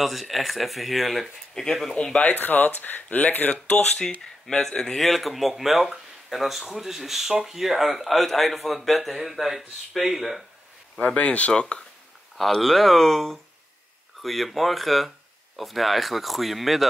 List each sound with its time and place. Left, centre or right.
0.0 s speech: centre
2.3 s speech: left
3.7 s speech: centre
11.1 s speech: left
12.4 s speech: centre